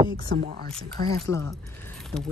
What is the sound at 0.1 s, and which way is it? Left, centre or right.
Speech, right.